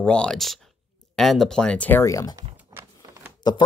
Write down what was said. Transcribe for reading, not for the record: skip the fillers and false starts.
Garage and the planetarium. The